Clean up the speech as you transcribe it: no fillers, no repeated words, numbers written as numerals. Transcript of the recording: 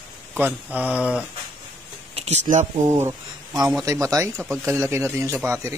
Kikislap or mamamatay-matay kapag nilagay natin yung sa battery.